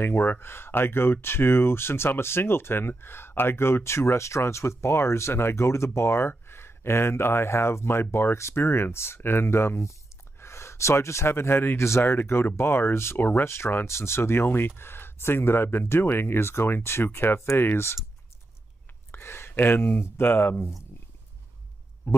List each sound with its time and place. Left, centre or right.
0.0 s speech: left
13.2 s speech: left
19.1 s speech: left
22.0 s speech: left